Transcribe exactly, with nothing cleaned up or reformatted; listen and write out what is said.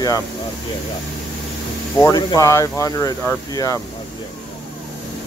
M. R P M, yeah. forty-five hundred R P M. R P M, yeah.